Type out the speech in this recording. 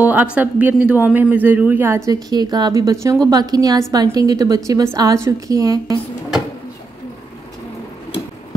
आप सब भी अपनी दुआओं में हमें ज़रूर याद रखिएगा। अभी बच्चों को बाकी न्याज बांटेंगे तो बच्चे बस आ चुकी हैं।